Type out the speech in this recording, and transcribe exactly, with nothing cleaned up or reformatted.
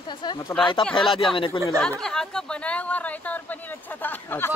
मतलब रायता फैला दिया मैंने कुल मिला के। आपके हाथ का बनाया हुआ रायता और पनीर अच्छा था। अच्छा।